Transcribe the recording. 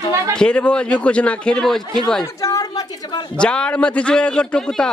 खिरबोज भी कुछ ना, खिरबोज खिरबोज जाड़ मत जो एक टुकता।